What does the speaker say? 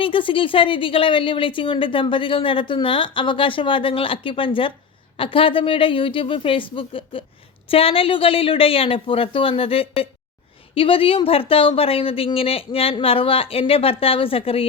ചികിത്സാ രീതികളെ വെല്ലുവിളിച്ചുകൊണ്ട് ദമ്പതികൾ നടത്തുന്ന അവകാശവാദങ്ങൾ അക്യുപഞ്ചർ അക്കാദമിയുടെ യൂട്യൂബ്, ഫേസ്ബുക്ക് ചാനലുകളിലൂടെയാണ് പുറത്തുവന്നത്. യുവതിയും ഭർത്താവും പറയുന്നത് ഇങ്ങനെ: ഞാൻ മർവ, എന്റെ ഭർത്താവ് സക്കറിയ.